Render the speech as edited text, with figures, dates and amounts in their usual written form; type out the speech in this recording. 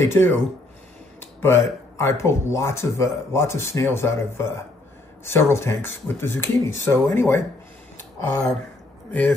They do, but I pulled lots of snails out of several tanks with the zucchini. So anyway, if